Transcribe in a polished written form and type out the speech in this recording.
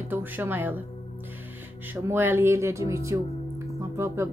Então chama ela. Chamou ela e ele admitiu com a própria